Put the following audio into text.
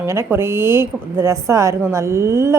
അങ്ങനെ കുറേ രസമായിരുന്നു. നല്ല.